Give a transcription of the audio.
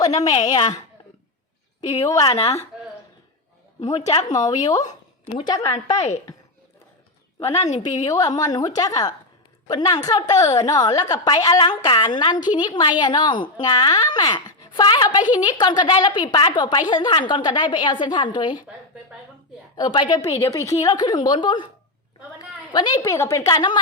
ปิ้นนะแม่อะ ปี้วิวว่านะ ฮู้จักหมอวิว ฮู้จักหลานใป๊ วันนั้นนี่ปี้วิวอะ ม่อนฮู้จักอะ เปิ้นนั่งเคาน์เตอร์เนาะ แล้วก็ไปอลังก๋าน อันคลินิกใหม่อะน้อง งามอะ ฝ้าย เฮาไปคลินิกก่อนก็ได้ แล้วปี้ปาตั๋วไปเซ็นทรัลก่อนก็ได้ ไปแอ่วเซ็นทรัลตวย เออ ไปตวยปี้ เดี๋ยวปี้ขี่รถขึ้นเถิงบนปู๊น วันนี้ปี้ก็เป๋นก้าน้ำมัน